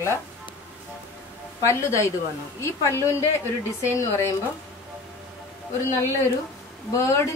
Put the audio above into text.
പല്ലു ഇത് വന്നു. ഈ പല്ലുവിന്റെ ഒരു ഡിസൈൻ എന്ന് പറയുമ്പോൾ ഒരു നല്ലൊരു ബേർഡ്.